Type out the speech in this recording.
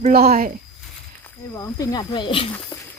ร้อย ไอ้บอกมันเป็นงานด้วย